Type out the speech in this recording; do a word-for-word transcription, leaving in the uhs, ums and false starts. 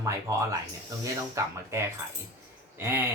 ไมเพราะอะไรเนี่ย ตรงนี้ต้องกลับมาแก้ไข แน่